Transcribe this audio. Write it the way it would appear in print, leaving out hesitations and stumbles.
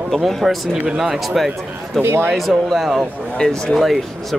The one person you would not expect, the wise old owl, is late. So